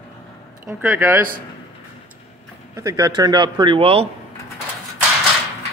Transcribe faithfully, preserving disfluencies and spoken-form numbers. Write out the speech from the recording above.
Okay guys, I think that turned out pretty well.